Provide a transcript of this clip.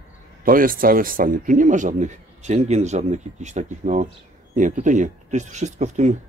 To jest całe ssanie. Tu nie ma żadnych cięgien, żadnych jakichś takich, no nie, tutaj nie. To jest wszystko w tym.